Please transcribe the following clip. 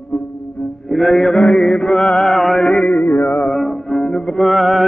لا يغيب عليا نبقى.